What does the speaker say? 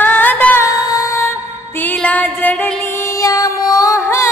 राधा, तिला जडली या मोह.